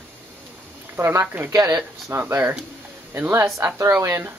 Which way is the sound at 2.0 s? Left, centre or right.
Right.